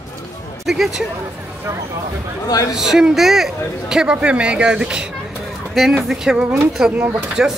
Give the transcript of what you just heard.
Hadi geçin. Şimdi kebap yemeye geldik. Denizli kebabının tadına bakacağız.